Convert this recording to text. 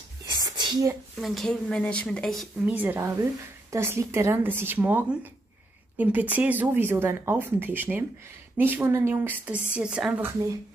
Ist hier mein Cable Management echt miserabel. Das liegt daran, dass ich morgen den PC sowieso dann auf den Tisch nehme. Nicht wundern, Jungs, das ist jetzt einfach eine.